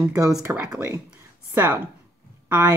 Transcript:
Goes correctly. So I